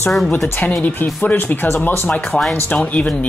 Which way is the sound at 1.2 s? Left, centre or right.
Left.